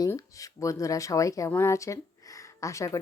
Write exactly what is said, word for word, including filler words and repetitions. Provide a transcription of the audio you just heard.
বন্ধুরা সবাই কেমন আছেন? আশা করি।